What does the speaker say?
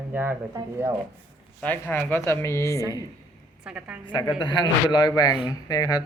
ยากเลยทีเดียว ใต้คางก็จะมี สังกะตัง สังกะตังเป็นรอยแหว่งนี่ครับ